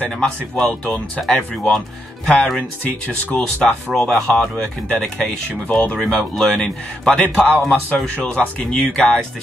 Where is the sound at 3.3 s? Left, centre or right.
Centre.